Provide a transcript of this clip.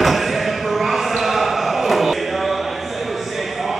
Peraza.